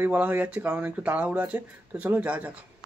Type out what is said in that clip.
বলা হয়ে যাচ্ছে, কারণ একটু তাড়াহুড়ো আছে। তো চলো যাওয়া যাক।